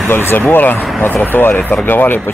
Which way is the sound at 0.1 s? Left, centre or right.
Left.